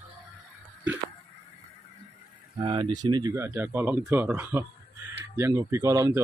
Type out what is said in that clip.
Nah, di sini juga ada kolong doro. Yang hobi kolong.